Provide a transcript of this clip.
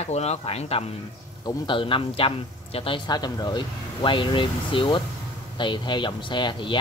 Của nó khoảng tầm cũng từ 500 cho tới 650, quay rim siêu ít, tùy theo dòng xe thì giá.